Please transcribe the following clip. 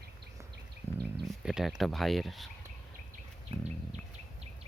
এটা একটা ভাইয়ের।